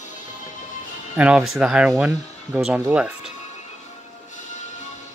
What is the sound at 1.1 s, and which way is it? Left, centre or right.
Speech, centre.